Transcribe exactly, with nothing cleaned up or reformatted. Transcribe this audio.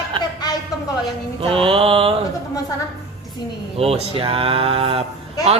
Selected item kalau yang ini, Cak. Oh. Untuk pemesanan di sini. Oh, siap. Oke.